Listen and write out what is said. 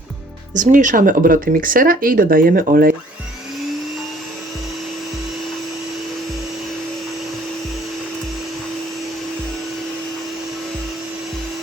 Zmniejszamy obroty miksera i dodajemy olej.